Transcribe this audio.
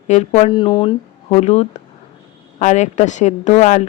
এরপর নুন, হলুদ আর একটা সেদ্ধ আলু।